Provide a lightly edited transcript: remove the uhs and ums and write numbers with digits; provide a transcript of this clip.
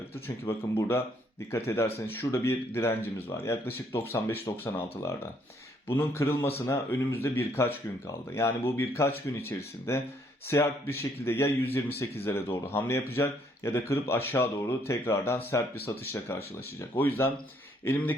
Çünkü bakın burada dikkat ederseniz şurada bir direncimiz var. Yaklaşık 95-96'larda. Bunun kırılmasına önümüzde birkaç gün kaldı. Yani bu birkaç gün içerisinde sert bir şekilde ya 128'lere doğru hamle yapacak ya da kırıp aşağı doğru tekrardan sert bir satışla karşılaşacak. O yüzden elimdeki